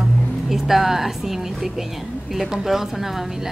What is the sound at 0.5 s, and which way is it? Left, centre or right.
Speech, centre.